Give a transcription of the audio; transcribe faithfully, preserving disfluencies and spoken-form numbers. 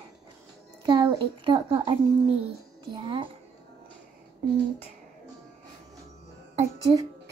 So it's not got any need yet. And I just